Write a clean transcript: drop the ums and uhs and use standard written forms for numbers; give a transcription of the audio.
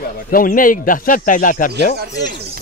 तो उनमें एक दहशत पैदा कर दो।